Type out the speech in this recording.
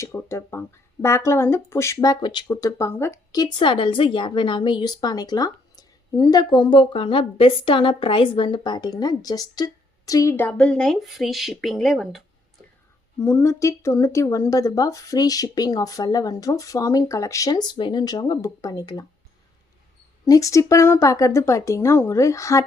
கொடுத்துருப்பாங்க. பேக்கில் வந்து புஷ் பேக் வச்சு கொடுத்துருப்பாங்க. கிட்ஸ், அடல்ட்ஸு யார் வேணாலுமே யூஸ் பண்ணிக்கலாம். இந்த கோம்போக்கான பெஸ்ட்டான ப்ரைஸ் வந்து பார்த்தீங்கன்னா ஜஸ்ட்டு 399, ஃப்ரீ ஷிப்பிங்லேயே வந்துடும். 399 ரூபாய் ஃப்ரீ ஷிப்பிங் ஆஃபரில் வந்துடும். ஃபார்மிங் கலெக்ஷன்ஸ் வேணுன்றவங்க புக் பண்ணிக்கலாம். நெக்ஸ்ட் இப்போ நம்ம பார்க்குறது பார்த்தீங்கன்னா ஒரு ஹார்ட்.